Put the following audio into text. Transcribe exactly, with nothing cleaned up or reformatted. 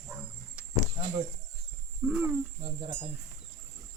थांब. जरा खाली.